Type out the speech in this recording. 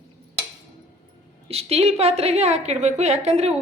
Steel ಪಾತ್ರೆಗೆ ಹಾಕಿಡಬೇಕು, ಯಾಕಂದರೆ.